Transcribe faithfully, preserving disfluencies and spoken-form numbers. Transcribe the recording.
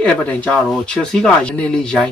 Everton ကြတော့ Chelsea ကနည်းနည်းလေးရိုင်း။